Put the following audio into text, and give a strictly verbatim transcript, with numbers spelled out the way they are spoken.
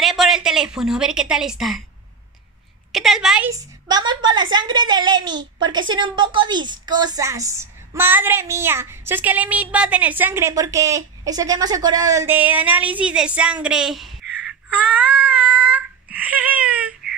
Por el teléfono, a ver qué tal están. ¿Qué tal vais? Vamos por la sangre de Lemmy, porque son un poco viscosas. Madre mía, si es que Lemmy va a tener sangre porque eso que hemos acordado el de análisis de sangre. Ah.